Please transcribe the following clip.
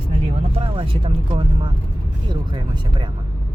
Наліво направо, чи там нікого нема, і рухаємося прямо.